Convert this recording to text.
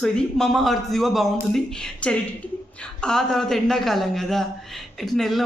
So ఇది మమా earth కూడా బాగుంటుంది, చెరీ. ఆ తర్వాత ఎండాకాలం కదా, ఎట్లా.